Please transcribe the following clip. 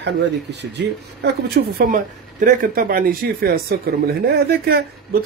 الحلوى هذه كيش تجي. راكم تشوفوا فما تراكن طبعا يجي فيها السكر من هنا هذاك.